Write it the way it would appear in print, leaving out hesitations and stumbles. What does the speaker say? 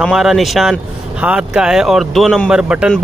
हमारा निशान हाथ का है और 2 नंबर बटन।